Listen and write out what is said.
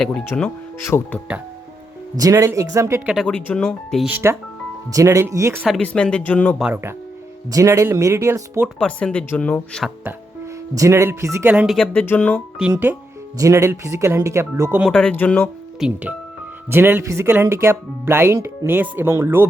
ক্যাটাগরির জন্য 70টা, general exempted ক্যাটাগরির জন্য 23টা, জেনারেল ইএক্স সার্ভিসম্যানদের জন্য 12টা, জেনারেল মেরিডিয়াল স্পোর্ট পার্সনদের জন্য 7টা, জেনারেল ফিজিক্যাল হ্যান্ডিক্যাপদের জন্য 3টে, general physical handicap লোকোমোটারের জন্য 3টে, general physical handicap blindness এবং লো।